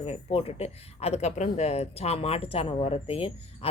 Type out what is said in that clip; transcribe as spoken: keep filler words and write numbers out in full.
போட்டுட்டு அதுக்கப்புறம் இந்த சா மாட்டுச்சாண உரத்தையும்.